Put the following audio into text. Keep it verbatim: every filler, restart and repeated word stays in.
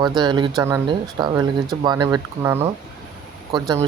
అయితే వెలిగించానండి. స్టవ్ వెలిగించి బాగానే పెట్టుకున్నాను. కొంచెం.